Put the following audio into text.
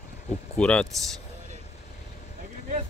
O Kuratz.